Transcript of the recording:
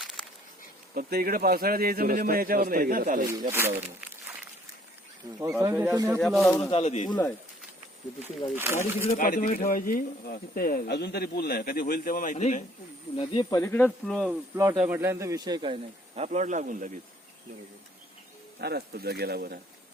फक्त इकडे पावसाळ्यात यायचं म्हणजे मग ह्याच्यावर नाही ना चालत, या पुलावर. पावसाळ्यात येतो ना, या पुलावरून चालत यायचं. पूल आहे. गाडी तिकडे पाठीमागे ठेवायची, तिथे यायचं. अजून तरी पूल नाही, कधी होईल तेव्हा माहिती आणि नाही. नदी पलीकडेच प्लॉट आहे म्हटल्यानंतर विषय काय नाही. हा प्लॉट लागून लगेच हा रस्ता गेला वर.